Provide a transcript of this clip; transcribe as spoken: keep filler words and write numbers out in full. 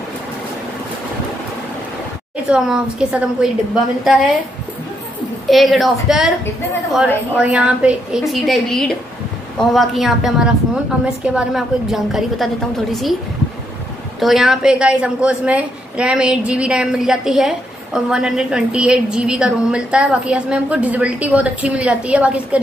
तो हम उसके साथ हमको एक डिब्बा मिलता है, एक अडॉप्टर और और यहाँ पे एक सी टाइप लीड और बाकी यहाँ पे हमारा फ़ोन। और मैं इसके बारे में आपको एक जानकारी बता देता हूँ थोड़ी सी। तो यहाँ पे गाइस हमको इसमें RAM eight G B RAM मिल जाती है और one hundred twenty eight G B का रोम मिलता है। बाकी इसमें हमको डिसेबिलिटी बहुत अच्छी मिल जाती है। बाकी इसका।